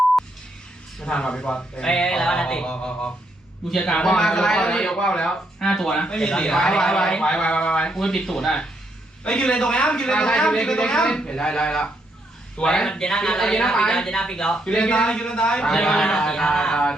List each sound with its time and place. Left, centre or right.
1.0 s speech: left
7.9 s speech: centre
9.2 s speech: left